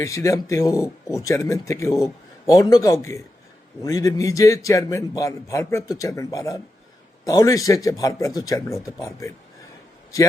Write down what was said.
Presidium থেকে হোক, co chairman থেকে হোক, অন্য কাউকে, উনি যদি নিজে চেয়ারম্যান ভারপ্রাপ্ত চেয়ারম্যান বানান, তাহলেই সে ভারপ্রাপ্ত চেয়ারম্যান হতে পারবেন।